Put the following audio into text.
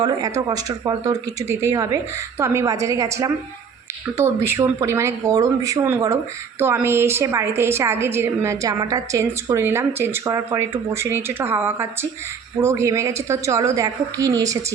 চলো, এত কষ্টের ফল তোর কিছু দিতেই হবে। তো আমি বাজারে গেছিলাম, তো ভীষণ পরিমাণে গরম, ভীষণ গরম। তো আমি এসে বাড়িতে এসে আগে যে জামাটা চেঞ্জ করে নিলাম। চেঞ্জ করার পরে একটু বসে নিয়েছি, একটু হাওয়া খাচ্ছি, পুরো ঘেমে গেছি। তো চলো দেখো কী নিয়ে এসেছি।